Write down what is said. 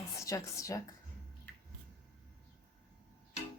Sıcak sıcak.